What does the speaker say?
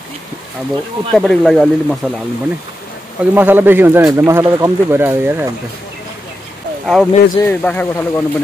अब उतापट्टिको लागि अलिअलि मसला हाल्नुपर्ने। अघि मसला बेसी हुन्छ नि त, मसला त कम्ती भएर आयो यार। अब मेरो चाहिँ बाख्रा गोठालो गर्नुपर्ने।